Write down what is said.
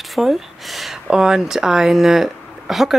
Voll. Und eine Hocker.